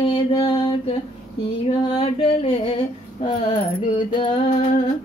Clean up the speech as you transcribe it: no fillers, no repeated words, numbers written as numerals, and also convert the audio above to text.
దాకా ఈ ఆటలే ఆడుదా.